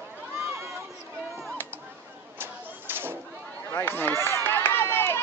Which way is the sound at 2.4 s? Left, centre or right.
Right.